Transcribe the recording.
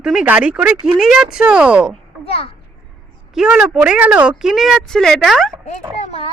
তুমি গাড়ি করে কি নিয়ে যাচ্ছ? কি হলো, পড়ে গেল? কি নিয়ে যাচ্ছিলে এটা?